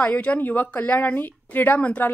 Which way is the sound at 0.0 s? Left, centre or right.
Centre.